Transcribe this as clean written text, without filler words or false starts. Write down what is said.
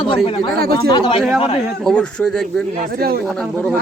অবশ্যই দেখবেন মাছটা কিন্তু অনেক বড়।